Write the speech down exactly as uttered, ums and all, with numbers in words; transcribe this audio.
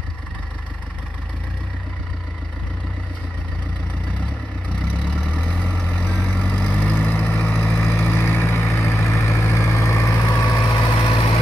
(no speech)